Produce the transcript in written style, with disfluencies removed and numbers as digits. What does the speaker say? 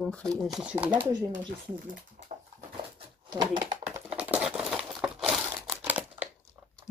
Gonflé. C'est celui-là que je vais manger ce midi. Attendez.